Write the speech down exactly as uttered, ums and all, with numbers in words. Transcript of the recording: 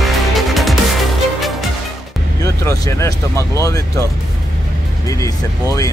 Jutros je nešto maglovito, vidi se po ovim.